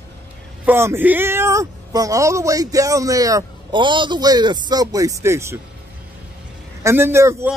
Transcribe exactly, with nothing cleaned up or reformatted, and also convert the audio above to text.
From here, from all the way down there, all the way to the subway station. And then there's